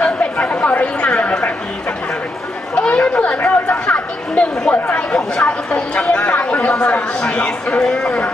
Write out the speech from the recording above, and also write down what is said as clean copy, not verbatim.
เป็น category มา เอ๊ะเหมือนเราจะขาดอีกหนึ่งหัวใจของชาวอิตาเลียนไปนะคะ